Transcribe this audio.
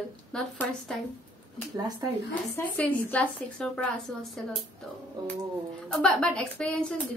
Not first time. Last time. Since class 6ৰ পৰা আছো হোষ্টেলত তো। But experience is.